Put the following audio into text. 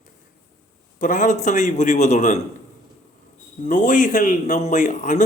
பிரார்த்தனை புரிவதுடன் நோய்கள் நம்மை